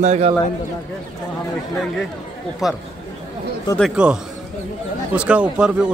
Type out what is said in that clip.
का लाइन बना के तो हम निकलेंगे ऊपर। तो देखो, उसका ऊपर भी।